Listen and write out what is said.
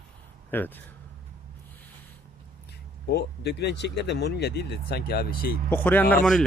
Evet. O dökülen çiçekler de monilya değil de sanki abi şey. O kuruyanlar monilya.